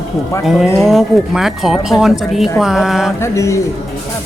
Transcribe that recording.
ผูกมัด โอ้ ตัวเอง ผูกมัดขอพรจะดีกว่า ขอพรถ้าดีถ้า